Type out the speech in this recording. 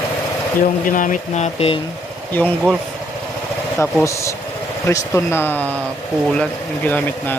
Yung ginamit natin, yung Golf. Tapos Prestone na coolant yung ginamit natin.